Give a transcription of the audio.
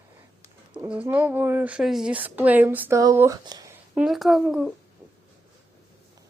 Знову щось з дисплеєм стало. На камеру.